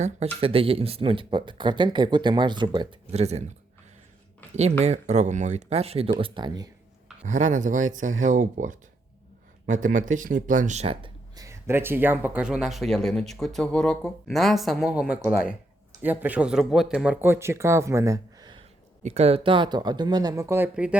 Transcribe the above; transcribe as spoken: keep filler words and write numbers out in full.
Бачите, де є інс- ну, типу, картинка, яку ти маєш зробити з резинок. І ми робимо від першої до останньої. Гра називається Геоборд. Математичний планшет. До речі, я вам покажу нашу ялиночку цього року на самого Миколая. Я прийшов з роботи, Марко чекав мене. І каже: "Тато, а до мене Миколай прийде?"